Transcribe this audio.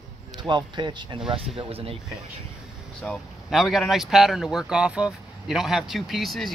12 pitch, and the rest of it was an 8 pitch. So now we got a nice pattern to work off of. You don't have two pieces.